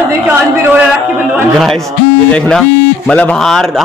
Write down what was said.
देखिए आज भी रो रहा राखी बंधवाने। गाइस ये देखना, मतलब हार।